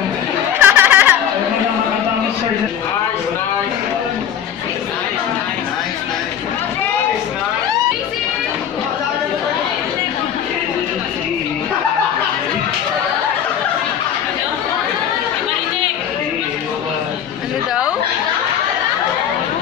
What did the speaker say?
Ano daw?